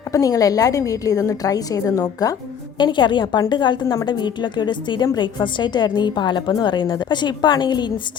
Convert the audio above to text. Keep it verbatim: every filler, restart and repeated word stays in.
അപ്പം നിങ്ങൾ എല്ലാവരും വീട്ടിൽ ഇതൊന്ന് ട്രൈ ചെയ്ത് നോക്കുക. എനിക്കറിയാം, പണ്ട് കാലത്ത് നമ്മുടെ വീട്ടിലൊക്കെ ഒരു സ്ഥിരം ബ്രേക്ക്ഫാസ്റ്റ് ആയിട്ടായിരുന്നു ഈ പാലപ്പം എന്ന് പറയുന്നത്. പക്ഷേ ഇപ്പോൾ ആണെങ്കിൽ.